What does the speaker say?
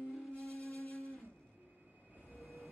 (no speech)